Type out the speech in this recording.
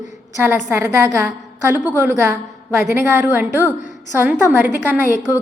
చాలా సరదాగా కలుపుగోలుగా వదినగారు అంటూ సొంత మరిది కన్నా ఎక్కువ.